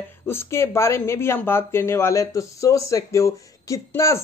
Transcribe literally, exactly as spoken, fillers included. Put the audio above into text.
उसके बारे में भी हम बात करने वाले हैं। तो सोच सकते हो कितना।